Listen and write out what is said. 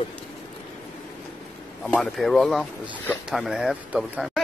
I'm on the payroll now. This is time and a half, double time.